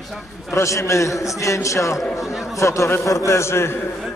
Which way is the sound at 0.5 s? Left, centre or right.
Left.